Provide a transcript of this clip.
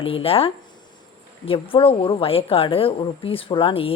வழியில் எவ்வளோ ஒரு வயக்காடு, ஒரு பீஸ்ஃபுல்லான.